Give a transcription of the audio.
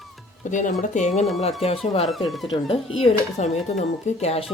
അപ്പോൾ നമ്മുടെ തേങ്ങ നമ്മൾ അത്യാവശ്യം വറുത്തെടുത്തിട്ടുണ്ട്. ഈ ഒരു സമയത്ത് നമുക്ക് കാഷ്യൂ